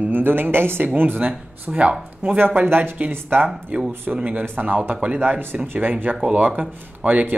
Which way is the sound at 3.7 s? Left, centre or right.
Right.